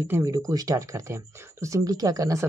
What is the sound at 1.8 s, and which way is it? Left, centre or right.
Speech, right.